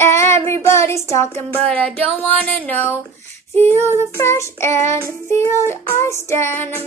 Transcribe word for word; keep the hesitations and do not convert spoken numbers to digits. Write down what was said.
Everybody's talking, but I don't wanna know. Feel the fresh air and feel I stand.